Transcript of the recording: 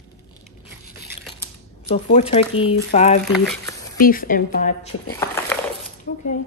So 4 turkey, 5 beef, and 5 chicken. Okay.